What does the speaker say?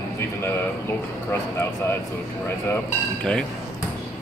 Leaving the little bit of crust on the outside so it can rise up. Okay.